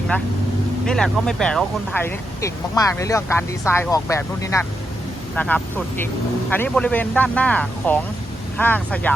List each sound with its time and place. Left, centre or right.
0.9 s speech: centre